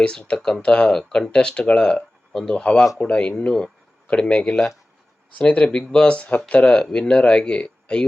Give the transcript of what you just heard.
ವಹಿಸಿರ್ತಕ್ಕಂತಹ ಕಂಟೆಸ್ಟ್ಗಳ ಒಂದು ಹವಾ ಕೂಡ ಇನ್ನೂ ಕಡಿಮೆ ಆಗಿಲ್ಲ. ಸ್ನೇಹಿತರೆ, ಬಿಗ್ ಬಾಸ್ 10ರ ವಿನ್ನರ್ ಆಗಿ.